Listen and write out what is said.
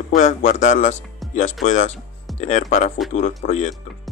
Puedas guardarlas y las puedas tener para futuros proyectos.